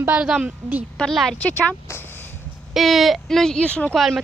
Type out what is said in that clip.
Bardam di parlare ciao ciao. Io sono qua al mattino.